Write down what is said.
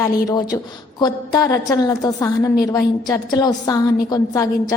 ఈరోజు కొత్త రచనలతో సహనం నిర్వహించి చర్చల ఉత్సాహాన్ని కొనసాగించాలి.